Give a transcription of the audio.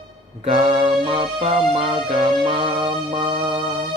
Ga ma pa ma ga ma ma.